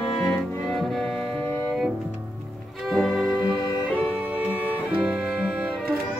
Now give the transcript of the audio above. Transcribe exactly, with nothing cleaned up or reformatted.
(no speech)